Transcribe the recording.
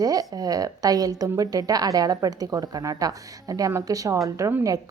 തയ്യൽ തുമ്പ് ഇട്ടിട്ട് അടയാളപ്പെടുത്തി കൊടുക്കണം കേട്ടോ. എന്നിട്ട് നമുക്ക് ഷോൾഡറും നെക്കും.